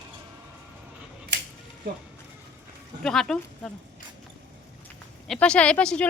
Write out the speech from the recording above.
একটু হাঁটো, দাঁড়াও, এপাশে এপাশে চলে।